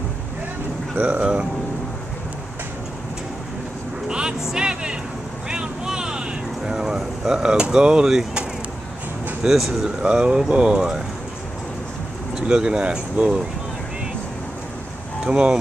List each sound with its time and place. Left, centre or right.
0.9 s speech: right
4.1 s music: centre
5.5 s vehicle: centre
7.5 s speech: centre
9.4 s speech: centre
10.0 s speech: centre
12.4 s speech: centre
15.2 s speech: centre